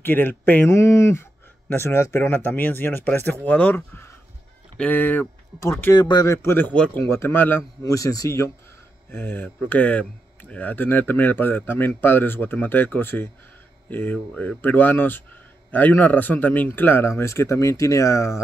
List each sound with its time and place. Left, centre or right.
0.0 s speech: left
0.7 s a man's voice: left
5.9 s a man's voice: left
6.2 s a man's voice: left
6.7 s speech: centre
7.0 s a man's voice: left
7.8 s speech: left
9.1 s a man's voice: left